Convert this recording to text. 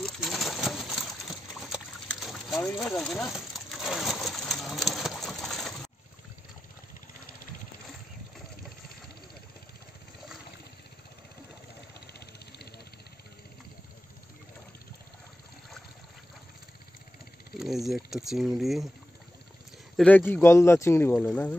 এই যে একটা চিংড়ি, এটা কি গলদা চিংড়ি বলে না?